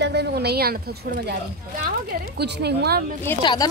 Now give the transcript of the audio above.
लग रहा है मेरे को नहीं आना था, छोड़, मैं जा रही हूँ। क्या हो गया रे? कुछ नहीं हुआ, मैं ये चादर।